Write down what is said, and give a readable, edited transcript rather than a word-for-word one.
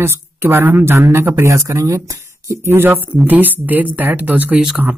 इसके बारे में हम जानने का प्रयास करेंगे कि use of this, these, that, those का यूज कहाँ।